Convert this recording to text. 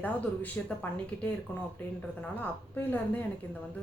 ஏதாவது ஒரு விஷயத்த பண்ணிக்கிட்டே இருக்கணும் அப்படின்றதுனால அப்போலேருந்தே எனக்கு இந்த வந்து.